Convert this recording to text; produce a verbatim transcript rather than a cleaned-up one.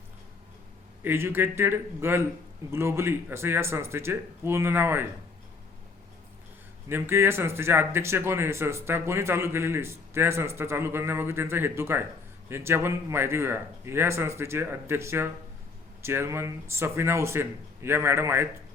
Educated girl globally असे या संस्थेचे पूर्ण नाव आहे. नेमके या संस्थेचे अध्यक्ष कोण आहे, संस्था कोणी चालू केलेली, त्या संस्था चालू करण्यामागे त्यांचा हेतू काय, यांची आपण माहिती घेऊया. या संस्थेचे अध्यक्ष, चेअरमन सफिना हुसेन या मॅडम आहेत.